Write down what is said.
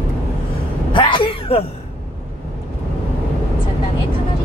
전방에 터널이.